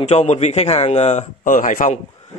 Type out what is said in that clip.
Cho một vị khách hàng ở Hải Phòng.